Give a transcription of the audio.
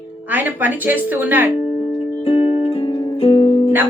ఆయన పని చేస్తూ ఉన్నాడు. నా.